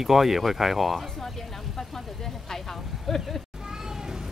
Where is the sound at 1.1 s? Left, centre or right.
Centre.